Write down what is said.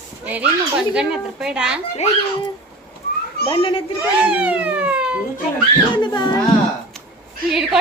AD మా బండిగాడు నిద్రపోయాడా? లేదు, బండ నిద్రపోలేదు. వీడు.